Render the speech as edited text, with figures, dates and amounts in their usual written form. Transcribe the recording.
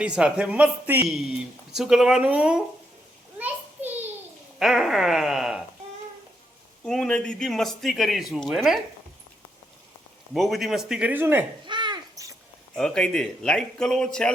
સાથે મસ્તી. શું કરવાનું? હા, હું ને દીદી મસ્તી કરીશું, હે ને? બહુ બધી મસ્તી કરીશું ને? હવે કહી દે, લાઈક કરો, શેર.